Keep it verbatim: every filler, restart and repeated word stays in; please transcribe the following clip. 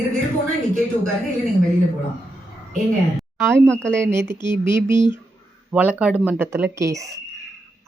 விருப்பம்னா நீங்க கேட்டு உட்காருங்க, இல்லை நீங்க வெளியில போலாம். ஏங்க. ஹாய் மக்களே, நேற்றுக்கு பிபி வழக்காடு மன்றத்தில் கேஸ்.